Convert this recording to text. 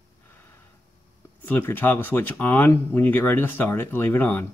Flip your toggle switch on when you get ready to start it. Leave it on.